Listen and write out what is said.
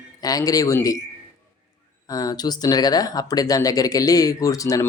యాంగ్రీగా ఉంది. చూస్తున్నారు కదా, అప్పుడే దాని దగ్గరికి వెళ్ళి కూర్చుంది.